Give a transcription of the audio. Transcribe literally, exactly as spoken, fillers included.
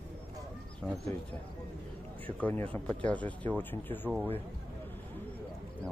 Смотрите. Вообще, конечно, по тяжести очень тяжелые.